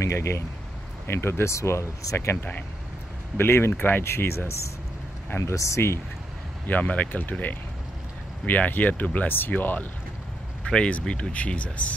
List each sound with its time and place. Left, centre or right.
0.0 s speech: left
1.0 s speech: left
3.3 s speech: left
5.4 s speech: left
6.7 s speech: left
8.5 s speech: left
10.7 s speech: left